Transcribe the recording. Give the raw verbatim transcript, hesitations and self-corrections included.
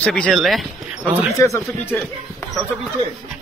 सबसे पीछे चल रहे हैं, सबसे पीछे, सबसे पीछे, सबसे पीछे।